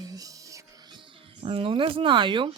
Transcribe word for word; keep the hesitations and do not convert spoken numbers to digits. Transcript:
Ну, не знаю.